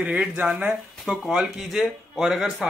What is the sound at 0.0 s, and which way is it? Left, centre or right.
Speech, right.